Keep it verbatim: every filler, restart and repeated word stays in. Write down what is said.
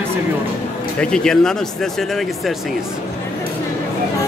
Seviyorum. Peki gelin hanım, size söylemek istersiniz.